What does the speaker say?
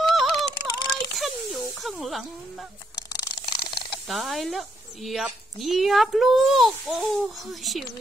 องน้อยท่านอยู่ข้างหลังนะ ตายแล้วเหยียบเหยียบลูก โอ้ยชีวิต